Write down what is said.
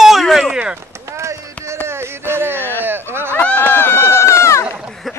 Right here. Yeah, you did it! You did it!